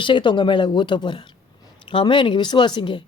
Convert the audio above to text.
அபிஷேகத்தை உங்கள் மேலே ஊற்ற போகிறார். ஆமென். நீங்கள் விசுவாசிங்க.